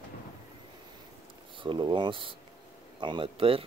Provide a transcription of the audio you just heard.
Solo vamos a meter.